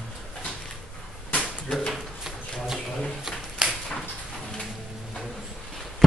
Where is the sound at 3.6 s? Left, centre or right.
Centre.